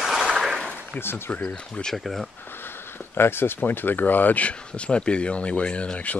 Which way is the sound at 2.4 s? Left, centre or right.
Left.